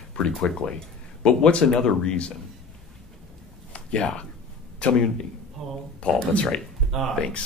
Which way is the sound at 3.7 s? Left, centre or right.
Left.